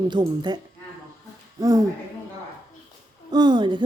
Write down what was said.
ทุ่มๆแท้ เออ เออ จะ